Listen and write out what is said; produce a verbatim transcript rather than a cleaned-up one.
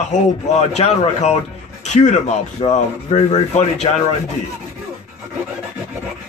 Whole uh, genre called cute 'em ups. Uh, very, very funny genre indeed.